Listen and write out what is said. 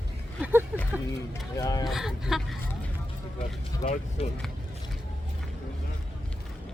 Yeah. It was large soon.